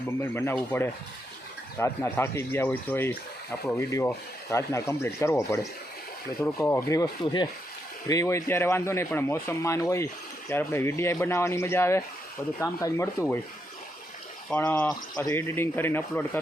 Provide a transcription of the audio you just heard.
બનાવવું પડે. રાતના થાકી ગયા હોય તોય આપણો વિડીયો રાતના કમ્પ્લીટ કરવો પડે, એટલે થોડુંક અઘરી વસ્તુ છે. ફ્રી હોય ત્યારે વાંધો નહીં, પણ મોસમમાન હોય ત્યારે આપણે વિડીયો બનાવવાની મજા આવે, બધું કામકાજ મળતું હોય, પણ પાછું એડિટિંગ કરીને અપલોડ.